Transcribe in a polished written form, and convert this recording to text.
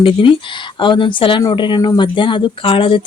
ಒಂದೊಂದು ಸಲ ನೋಡ್ರಿ, ನಾನು ಮಧ್ಯಾಹ್ನ ಅದು ಕಾಳದು.